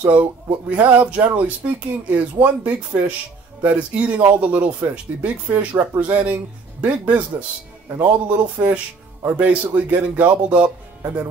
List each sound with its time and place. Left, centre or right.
0.0 s speech: centre